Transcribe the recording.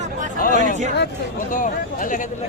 কত?